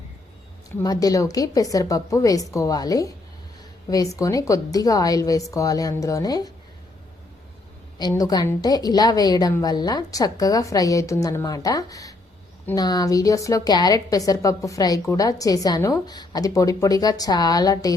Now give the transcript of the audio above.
మధ్యలోకి పెసరపప్పు వేసుకోవాలి. వేసుకొని కొద్దిగా ఆయిల్ వేసుకోవాలి అందులోనే, ఎందుకంటే ఇలా వేయడం వల్ల చక్కగా ఫ్రై అవుతుందన్నమాట. నా వీడియోస్లో క్యారెట్ పెసరపప్పు ఫ్రై కూడా చేశాను. అది పొడి పొడిగా చాలా.